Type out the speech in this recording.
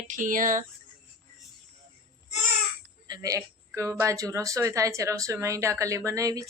બેઠી અને એક બાજુ રસોઈ થાય છે. રસોઈમાં ઈંડા કલી બનાવી.